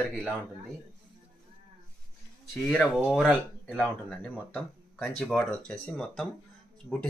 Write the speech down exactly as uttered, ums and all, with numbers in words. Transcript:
ఇలా ఉంటుంది చీర ఓవరాల్ ఇలా ఉంటుందండి. మొత్తం కంచి బార్డర్ వచ్చేసి మొత్తం బుట్టి.